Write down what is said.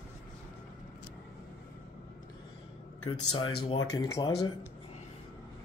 Good size walk-in closet.